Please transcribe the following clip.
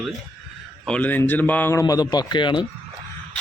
അതുപോലെ തന്നെ എഞ്ചിൻ ഭാഗങ്ങളും അതും പക്കയാണ്.